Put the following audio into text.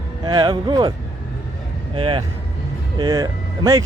Good. Yeah. Make.